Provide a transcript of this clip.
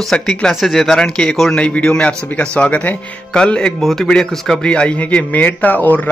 शक्ति क्लासेस जैतारण के एक और नई वीडियो में आप सभी का स्वागत है। कल एक बहुत ही बढ़िया खुशखबरी आई है कि मेड़ता और